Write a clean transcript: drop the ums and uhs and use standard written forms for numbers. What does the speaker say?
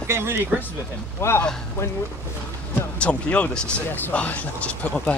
Getting really aggressive with him. Wow. When we, Tom, can you hold this a sec? Yes, oh, let me just put my bag.